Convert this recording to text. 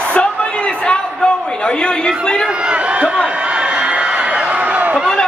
Somebody that's outgoing. Are you a youth leader? Come on. Come on up.